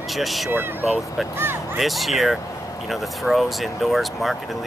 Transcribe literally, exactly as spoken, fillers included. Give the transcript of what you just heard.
Just short in both, but this year, you know, the throws indoors markedly.